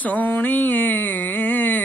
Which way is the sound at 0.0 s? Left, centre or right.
Left.